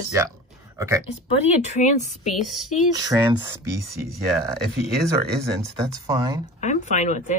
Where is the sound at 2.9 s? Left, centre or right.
Centre.